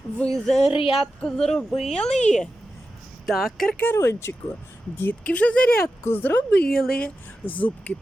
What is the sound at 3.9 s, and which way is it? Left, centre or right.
Speech, left.